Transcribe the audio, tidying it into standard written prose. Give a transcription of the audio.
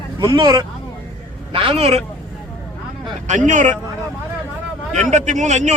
300, 400, 500, 83 500.